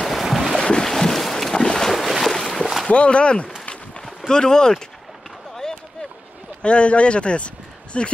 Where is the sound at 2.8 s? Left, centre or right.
Left.